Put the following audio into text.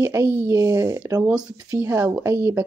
اي رواسب فيها أو اي.